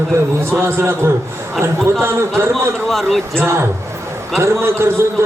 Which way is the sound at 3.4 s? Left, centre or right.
Right.